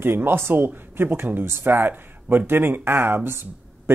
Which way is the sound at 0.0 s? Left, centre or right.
Right.